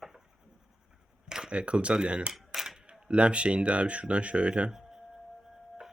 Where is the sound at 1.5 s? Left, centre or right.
Right.